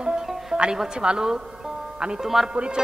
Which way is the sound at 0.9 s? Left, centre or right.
Right.